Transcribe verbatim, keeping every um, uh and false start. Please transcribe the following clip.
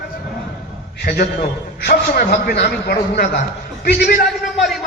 সেজন্য সবসময় ভাববেন আমি বড় গুনাহগার, পৃথিবীর এক নম্বর।